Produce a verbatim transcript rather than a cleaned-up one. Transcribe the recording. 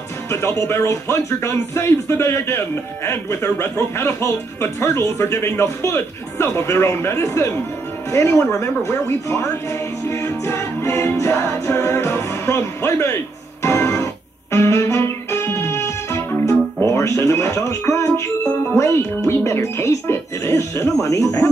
The double-barreled plunger gun saves the day again. And with their retro catapult, the Turtles are giving the Foot some of their own medicine. Anyone remember where we parked? Mutant Ninja Turtles. From Playmates. More Cinnamon Toast Crunch. Wait, we better taste it. It is cinnamon-y.